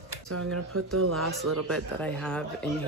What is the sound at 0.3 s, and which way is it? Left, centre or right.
Speech, right.